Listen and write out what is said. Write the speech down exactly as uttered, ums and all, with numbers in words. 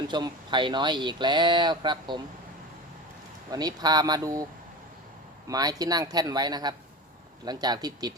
ชมไผ่น้อยอีกแล้วครับผม วันนี้พามาดู ไม้ที่นั่งแท่นไว้นะครับ หลังจากที่ติด